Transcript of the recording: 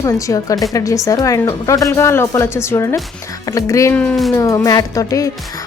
మంచిగా డెకరేట్ చేశారు. అండ్ టోటల్గా లోపల వచ్చేసి చూడండి అట్లా గ్రీన్ మ్యాట్ తోటి.